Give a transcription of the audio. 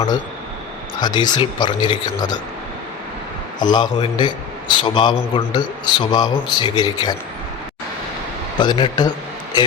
ഹദീസിൽ പറഞ്ഞിരിക്കുന്നത്. അള്ളാഹുവിന്റെ സ്വഭാവം കൊണ്ട് സ്വഭാവം സ്വീകരിക്കാൻ. 18.